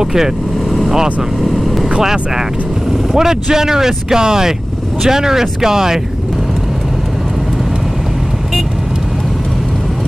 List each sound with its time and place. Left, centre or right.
0.0 s vehicle: centre
0.7 s vehicle: centre
2.0 s speech: centre